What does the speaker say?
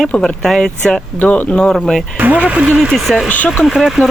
Повертається до норми. Може поділитися, що конкретно